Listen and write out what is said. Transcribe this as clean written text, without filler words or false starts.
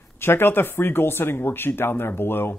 Check out the free goal setting worksheet down there below.